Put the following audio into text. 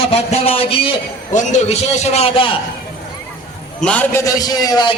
ಬದ್ಧವಾಗಿ ಒಂದು ವಿಶೇಷವಾದ ಮಾರ್ಗದರ್ಶನವಾಗಿ.